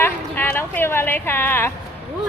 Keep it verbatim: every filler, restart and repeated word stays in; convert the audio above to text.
อ่าน้องฟิวมาเลยค่ะ